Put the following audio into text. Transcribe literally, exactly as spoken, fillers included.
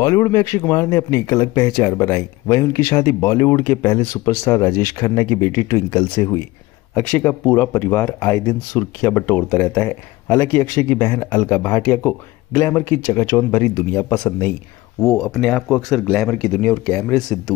बॉलीवुड में अक्षय कुमार ने अपनी एक अलग पहचान बनाई। वहीं उनकी शादी बॉलीवुड के पहले सुपरस्टार राजेश खन्ना की बेटी ट्विंकल से हुई। अक्षय का पूरा परिवार आए दिन सुर्खियां बटोरता रहता है। हालांकि अक्षय की बहन अलका भाटिया को ग्लैमर की चकाचौंध भरी दुनिया पसंद नहीं। वो अपने आप को अक्सर ग्लैमर की दुनिया और कैमरे से दूर।